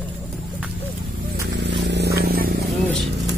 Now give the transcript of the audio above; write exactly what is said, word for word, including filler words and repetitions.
Terus.